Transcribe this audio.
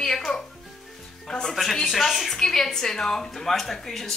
Jako No, protože ty klasický věci, no. Ty to máš takový, že.